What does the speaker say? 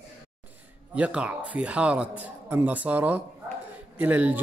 يقع في حارة النصارى إلى.